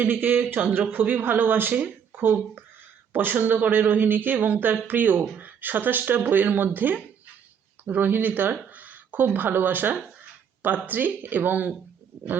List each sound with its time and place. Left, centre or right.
0.0 s speech: right
1.7 s a sound: right
2.2 s speech: right
3.3 s speech: right